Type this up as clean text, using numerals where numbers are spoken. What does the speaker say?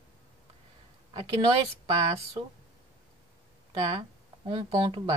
Aqui no espaço, tá? Um ponto baixo.